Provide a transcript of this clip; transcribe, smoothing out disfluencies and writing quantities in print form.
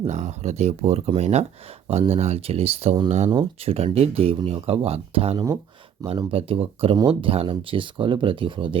నా హృదయపూర్వకమైన వందనాలు చెల్లిస్తూ ఉన్నాను. చూడండి, దేవుని యొక్క వాగ్దానము మనం ప్రతి ఒక్కరము ధ్యానం చేసుకోవాలి. ప్రతి హృదయ.